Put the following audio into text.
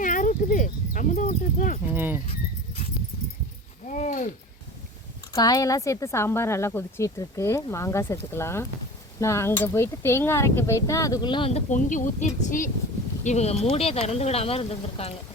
யார் விட்டுது? அமுதம் விட்டுதான். காயெல்லாம் சேர்த்து சாம்பார் நல்லா கொதிச்சிட்டு இருக்கு. மாங்காய் சேர்த்துக்கலாம். நான் அங்கே போயிட்டு தேங்காய் அரைக்க போயிட்டு அதுக்குள்ளே வந்து பொங்கி ஊற்றிருச்சு. இவங்க மூடியை திறந்து விடாமல் இருந்திருக்காங்க.